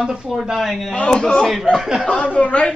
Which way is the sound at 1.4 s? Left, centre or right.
Centre.